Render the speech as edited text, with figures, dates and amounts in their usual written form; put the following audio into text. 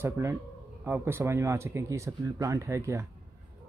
Succulent आपको समझ में आ सकें कि सकुलेंट प्लांट है क्या।